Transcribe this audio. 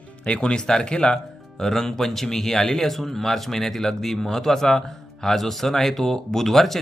19 तारखेला रंगपंचमी ही आलेली असून मार्च महिन्यातील अगदी महत्त्वाचा हा जो सण आहे तो बुधवारच्या.